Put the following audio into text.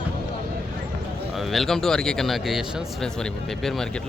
Welcome to RK Kanna creations. Friends, మరి ఇప్పుడు పెబ్బేరు మార్కెట్లో.